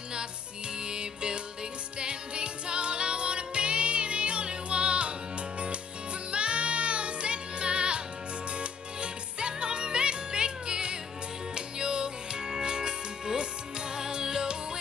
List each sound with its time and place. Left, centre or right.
0.8 s music: right
6.3 s music: right